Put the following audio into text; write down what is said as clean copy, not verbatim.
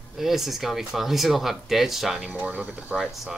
This is gonna be fun. At least I don't have Deadshot anymore. Look at the bright side.